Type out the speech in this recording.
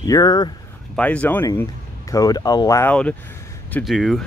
You're, by zoning code, allowed to do